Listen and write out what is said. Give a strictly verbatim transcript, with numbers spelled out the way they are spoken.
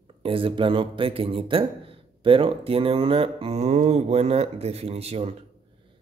Es de plano pequeñita, pero tiene una muy buena definición.